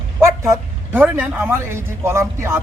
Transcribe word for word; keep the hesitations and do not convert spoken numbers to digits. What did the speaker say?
অর্থাৎ ধরে নেন আমার এই যে কলামটি।